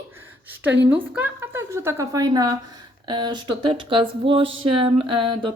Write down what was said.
Szczelinówka, a także taka fajna szczoteczka z włosiem do